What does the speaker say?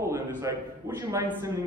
Poland is like, would you mind sending